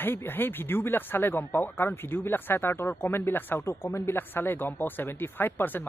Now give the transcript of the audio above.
সেই ভিডিঅ'বিলাক চালে গম পাওঁ, কাৰণ ভিডিঅ'বিলাক চাই তাৰ তলৰ কমেণ্টবিলাক চাওঁতো, কমেণ্টবিলাক চালে গম পাওঁ 75%